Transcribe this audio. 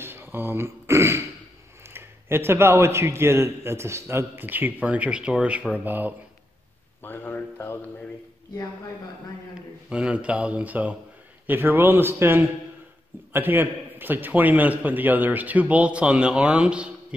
It's about what you get at the cheap furniture stores for about 900,000 maybe. Yeah, probably about 900. 900,000. So if you're willing to spend, I think it's like 20 minutes putting together. There's two bolts on the arms.